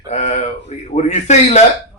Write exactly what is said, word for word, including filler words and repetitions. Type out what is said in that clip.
ஒரு இசையில.